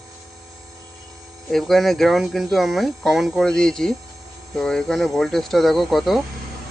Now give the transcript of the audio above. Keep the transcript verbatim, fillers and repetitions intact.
এখানে গ্রাউন্ড কিন্তু আমি কমন করে দিয়েছি। তো এখানে ভোল্টেজটা দেখো কত।